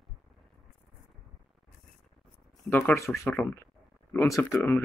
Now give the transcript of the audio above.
ذكر صرصار رمل. الأنثى بتبقى من.